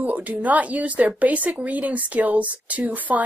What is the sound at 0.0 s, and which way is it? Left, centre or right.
A woman's voice, right.